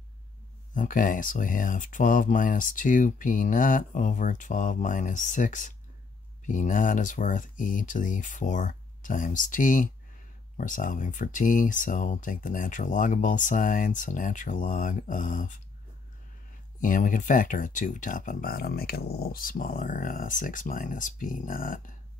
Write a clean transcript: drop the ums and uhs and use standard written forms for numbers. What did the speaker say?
Okay, so we have 12 minus 2 p naught over 12 minus 6 p naught is worth e to the 4 times t. We're solving for t, so we'll take the natural log of both sides. So natural log of, and we can factor a 2 top and bottom, make it a little smaller, 6 minus p naught.